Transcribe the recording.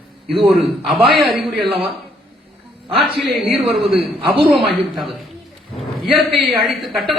இது ஒரு அபாய அறிகுறி அல்லவா? ஆற்றிலே நீர் வருவது அபூர்வமாகிவிட்டது. இயற்கையை அழித்து கட்டட